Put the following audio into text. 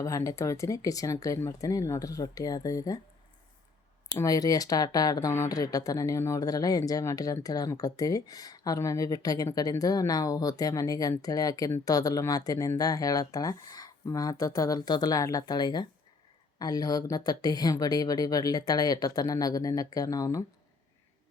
ಭಾಂಡೆ ತೊಳಿತೀನಿ, kitchen clean ಮಾಡ್ತೀನಿ. ಇಲ್ಲಿ ನೋಡ್ರಿ, ರೊಟ್ಟಿ ಅದು ಈಗ. ಮಯೂರಿ ಎಷ್ಟು ಆಟ ಆಡ್ದವ ನೋಡ್ರಿ ಇಟ್ಟತನ. ನೀವು ನೋಡಿದ್ರಲ್ಲ, ಎಂಜಾಯ್ ಮಾಡಿರಿ ಅಂತೇಳಿ ಅನ್ಕೋತೀವಿ. ಅವ್ರ ಮಮ್ಮಿ ಬಿಟ್ಟು ಹೋಗಿನ ಕಡೆಂದು ನಾವು ಹೋತೇವೆ ಮನೆಗೆ ಅಂಥೇಳಿ ಆಕಿನ ತೊದಲು ಮಾತಿನಿಂದ ಹೇಳತ್ತಾಳ. ಮಾತು ತೊದಲು ತೊದಲು ಆಡ್ಲತ್ತಾಳ. ಈಗ ಅಲ್ಲಿ ಹೋಗಿ ತಟ್ಟಿ ಬಡಿ ಬಡಿ ಬಡ್ಲತ್ತಾಳ. ಎಷ್ಟೊತ್ತನ ನಗುನೆ ನಕ್ಕ ನಾವು.